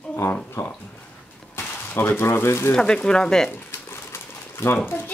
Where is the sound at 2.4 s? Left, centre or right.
Left.